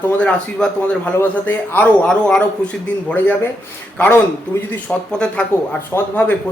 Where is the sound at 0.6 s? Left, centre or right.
Centre.